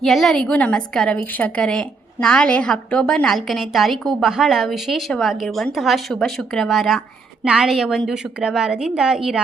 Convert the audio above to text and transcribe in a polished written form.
ಎಲ್ಲರಿಗೂ ನಮಸ್ಕಾರ ವೀಕ್ಷಕರೇ. ನಾಳೆ ಅಕ್ಟೋಬರ್ 4ನೇ ತಾರೀಕು ಬಹಳ ವಿಶೇಷವಾಗಿರುವಂತಹ ಶುಭ ಶುಕ್ರವಾರ. ನಾಳೆಯ ಒಂದು ಶುಕ್ರವಾರದಿಂದ ಈ